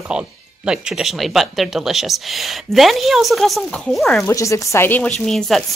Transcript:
Called like traditionally, but they're delicious. Then he also got some corn, which is exciting, which means that